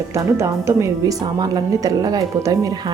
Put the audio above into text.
చెప్తాను. దాంతో మీ సామాన్లన్నీ తెల్లగా అయిపోతాయి. మీరు.